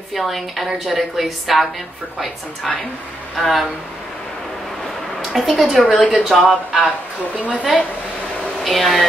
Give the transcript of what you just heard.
Feeling energetically stagnant for quite some time. I think I do a really good job at coping with it and